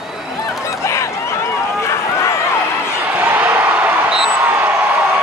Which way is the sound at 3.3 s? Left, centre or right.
Right.